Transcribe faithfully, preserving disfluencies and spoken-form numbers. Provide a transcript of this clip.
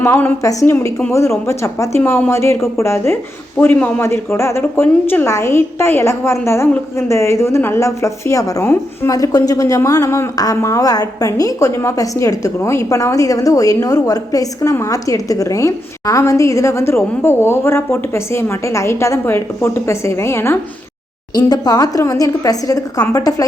மாவு நம்ம பிசைஞ்சு முடிக்கும் போது ரொம்ப சப்பாத்தி மாவு மாதிரியே இருக்கக்கூடாது, பூரி மாவு மாதிரி இருக்கக்கூடாது. அதோட கொஞ்சம் லைட்டாக இலகுவாக இருந்தால் தான் உங்களுக்கு இந்த இது வந்து நல்லா ஃப்ளஃபியாக வரும். இந்த மாதிரி கொஞ்சம் கொஞ்சமாக நம்ம மாவை ஆட் பண்ணி கொஞ்சமாக பிசைஞ்சு எடுத்துக்கணும். இப்போ நான் வந்து இதை வந்து இன்னொரு ஒர்க் பிளேஸ்க்கு நான் மாற்றி எடுத்துக்கிறேன். நான் வந்து இதில் வந்து ரொம்ப ஓவராக போட்டு பிசைய மாட்டேன், லைட்டாக தான் போட்டு பிசைவேன். ஏன்னா இந்த பாத்திரம் வந்து எனக்கு பிசைறதுக்கு கம்ஃபர்டபுளாக.